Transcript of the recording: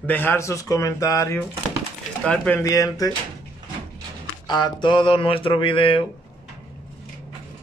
Dejar sus comentarios, estar pendiente a todo nuestro video.